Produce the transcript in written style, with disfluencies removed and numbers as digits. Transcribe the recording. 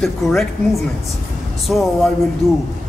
The correct movements. So I will do.